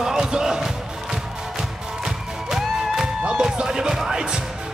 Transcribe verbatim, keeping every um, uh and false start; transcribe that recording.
Hause. Hamburg, seid ihr bereit?